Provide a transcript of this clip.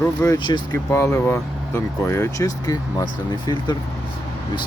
Грубої очистки палива, тонкої очистки, масляний фільтр.